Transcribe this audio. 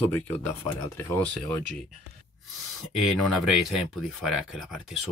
Perché ho da fare altre cose oggi e non avrei tempo di fare anche la parte sopra.